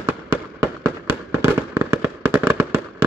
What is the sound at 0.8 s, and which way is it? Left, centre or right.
Fireworks, centre.